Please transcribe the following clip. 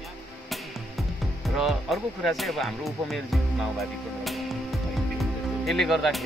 र अर्को कुरा चाहिँ अब हाम्रो उपमेयरज्यू माओवादी केन्द्रको, त्यसले गर्दाखेरि।